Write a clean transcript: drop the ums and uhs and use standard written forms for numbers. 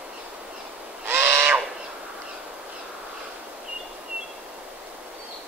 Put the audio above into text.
(no speech)